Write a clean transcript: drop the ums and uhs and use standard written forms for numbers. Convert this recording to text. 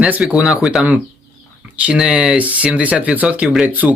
Несквіку нахуй там чи не 70%, блядь, цукру.